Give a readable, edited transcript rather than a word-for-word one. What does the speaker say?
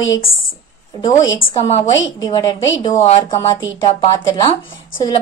X doh x comma y divided by doh r comma theta பார்த்துடலாம். So இதில்.